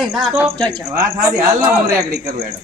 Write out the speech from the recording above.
ના તો વાત હારી, હાલ ને હું રેકડી કરું હેડો.